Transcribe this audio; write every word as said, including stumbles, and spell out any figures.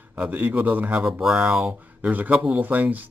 Uh, the eagle doesn't have a brow. There's a couple little things.